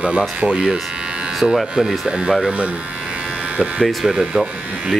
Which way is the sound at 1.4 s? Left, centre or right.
Centre.